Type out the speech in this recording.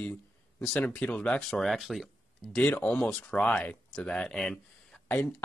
The Centipeedle's backstory, I actually did almost cry to that, and I